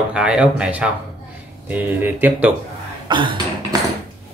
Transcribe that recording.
Hai ốc này xong thì tiếp tục.